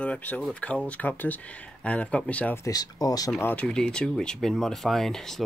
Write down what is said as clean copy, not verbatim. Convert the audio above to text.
Another episode of Coles Copters, and I've got myself this awesome R2-D2 which I've been modifying.